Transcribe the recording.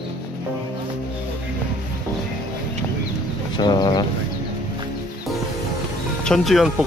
자, 천지연.